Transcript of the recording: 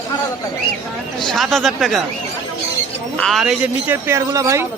7,000 টাকা। আর এই যে নিচের পেয়ারগুলো ভাই?